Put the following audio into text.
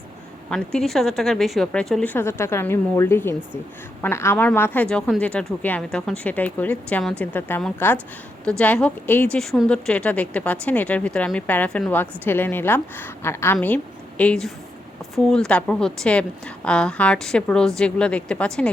মানে 30,000 টাকার বেশিও, প্রায় 40,000 টাকার আমি মোল্ডই কিনছি। মানে আমার মাথায় যখন যেটা ঢুকে আমি তখন সেটাই করি, যেমন চিন্তা তেমন কাজ। তো যাই হোক, এই যে সুন্দর ট্রেটা দেখতে পাচ্ছেন, এটার ভিতরে আমি প্যারাফিন ওয়াক্স ঢেলে নিলাম। আর আমি এই ফুল, তারপর হচ্ছে হার্ট শেপ রোজ যেগুলো দেখতে পাচ্ছেন।